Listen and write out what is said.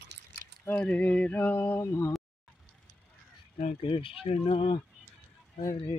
Hare Rama Krishna Hare.